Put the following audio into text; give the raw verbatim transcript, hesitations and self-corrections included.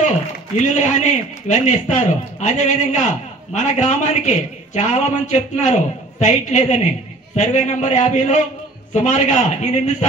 ఇల్లులు కానీ ఇవన్నీ ఇస్తారు. అదేవిధంగా మన గ్రామానికి చాలా మంది చెప్తున్నారు సైట్ లేదని. సర్వే నెంబర్ యాభైలో సుమారుగా నేను ఎన్నిసార్లు.